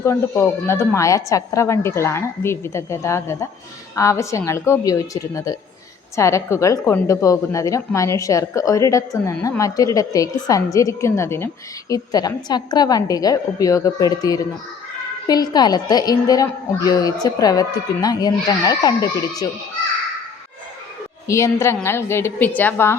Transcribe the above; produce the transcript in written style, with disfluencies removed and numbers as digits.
കൊണ്ടുപോകുന്നതുമായ ചക്രവണ്ടികളാണ് വിവിധ ഗതാഗത ആവശ്യങ്ങൾക്ക് ഉപയോഗിച്ചിരുന്നത്. ചരക്കുകൾ കൊണ്ടുപോകുന്നതിനും മനുഷ്യർക്ക് ഒരിടത്തുനിന്ന് മറ്റൊരിടത്തേക്ക് സഞ്ചരിക്കുന്നതിനും ഇത്തരം ചക്രവണ്ടികൾ ഉപയോഗപ്പെടുത്തിയിരുന്നു. പിൽക്കാലത്ത് ഇന്ധനം ഉപയോഗിച്ച് പ്രവർത്തിക്കുന്ന യന്ത്രങ്ങൾ കണ്ടുപിടിച്ചു. യന്ത്രങ്ങൾ ഘടിപ്പിച്ച.